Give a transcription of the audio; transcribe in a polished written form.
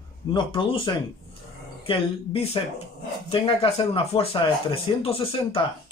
Nos producen que el bíceps tenga que hacer una fuerza de 360.